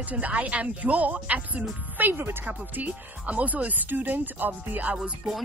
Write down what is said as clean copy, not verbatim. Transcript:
And I am your absolute favorite cup of tea. I'm also a student of the I Was Born.